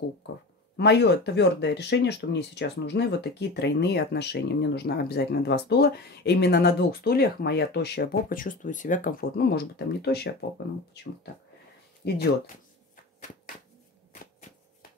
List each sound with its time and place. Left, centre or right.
0.7 s speech: left